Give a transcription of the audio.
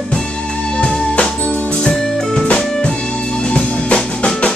(no speech)